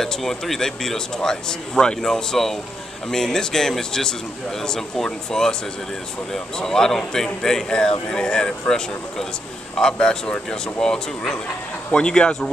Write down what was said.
At 2-3, they beat us twice. Right. You know, so I mean, this game is just as important for us as it is for them. So I don't think they have any added pressure because our backs are against the wall too, really. When you guys were